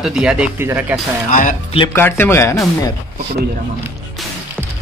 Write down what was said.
तो दिया, देखते जरा कैसा है। फ्लिपकार्ट से मंगाया ना हमने यार। पकड़ो जरा मामा।